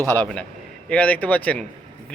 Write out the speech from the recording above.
ভালো হবে না। এখানে দেখতে পাচ্ছেন।